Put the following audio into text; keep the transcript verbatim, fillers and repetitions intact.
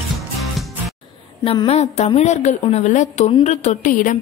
நம்ம தமிழர்கள் உணவுல தொன்று தொட்டு இடம்.